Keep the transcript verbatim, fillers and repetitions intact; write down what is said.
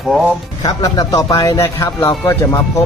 ผม ครับลำดับต่อไปนะครับเราก็จะมาพบ